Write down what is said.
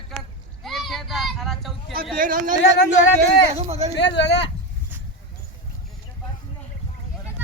13 થયા હતા, આના 14 થયા. આ બે રન બે રન દોડ્યા, બે. બે દોડ્યા.